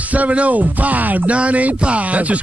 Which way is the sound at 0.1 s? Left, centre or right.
Right.